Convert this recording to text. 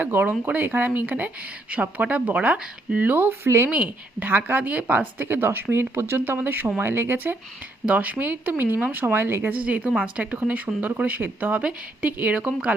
গরম করে এখানে আমি সবকটা বড়া লো ফ্লেমে ঢাকা দিয়ে 5 থেকে 10 মিনিট পর্যন্ত আমাদের সময় লেগেছে। 10 মিনিট তো মিনিমাম সময় লেগেছে, যেহেতু মাছটা একটুখানি সুন্দর করে সেদ্ধ হবে। ঠিক এরকম।